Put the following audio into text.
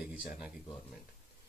China की government.